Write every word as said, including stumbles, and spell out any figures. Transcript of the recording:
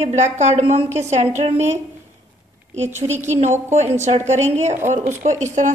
Black cardamom के centre में ये छुरी की नोक को इंसर्ट करेंगे और उसको इस तरह।